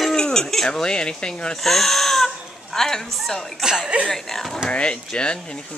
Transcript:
Emily, anything you want to say? I am so excited right now. All right, Jen, anything?